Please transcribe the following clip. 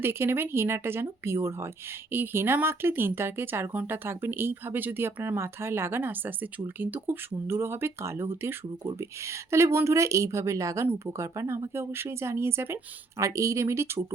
দেখে নেবেন হেনাটা যেন পিওর হয়। এই হেনা মাখলে 3 থেকে 4 ঘন্টা থাকবেন। এইভাবে যদি আপনার মাথায় লাগান, আস্তে আস্তে চুল কিন্তু খুব সুন্দরও হবে, কালো হতে শুরু করবে। তাহলে বন্ধুরা এইভাবে লাগান, উপকার পান, আমাকে অবশ্যই জানিয়ে যাবেন। আর এই রেমেডি ছোট।